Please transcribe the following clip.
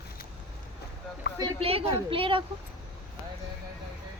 Play করো, play রাখো।